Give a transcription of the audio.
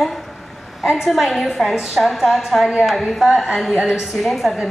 And to my new friends, Shanta, Tanya, Arifa, and the other students of the